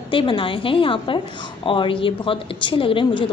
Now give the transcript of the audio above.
पत्ते बनाए हैं यहाँ पर और ये बहुत अच्छे लग रहे हैं मुझे।